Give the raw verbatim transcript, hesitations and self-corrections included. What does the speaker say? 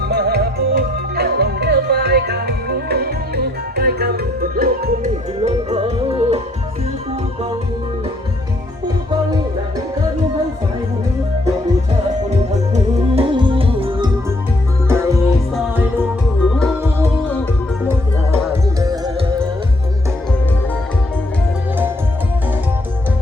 มาหาปูทางลงเรือไปคำไปคำกดเล่าคุณกินลงของ ซื้อปูกอง ปูกองหลังคันทั้งสายบุญเพื่อบูชาคุณพระคุณ ให้ซอยนุ่ง ลูกหลานเด้อ